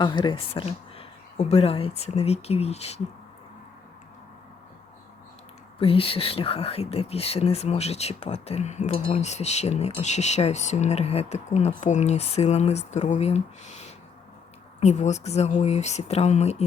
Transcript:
Агресора. Обирається на віки вічні. По інших шляхах йде, більше не зможе чіпати. Вогонь священний очищає всю енергетику, наповнює силами, здоров'ям. І воск загоює всі травми і